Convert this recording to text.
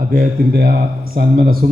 അദ്ദേഹത്തിന്റെ ആ സന്മനസ്സും.